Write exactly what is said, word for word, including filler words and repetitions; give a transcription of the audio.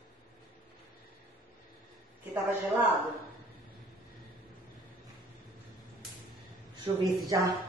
Que tava gelado. Deixa eu ver se já...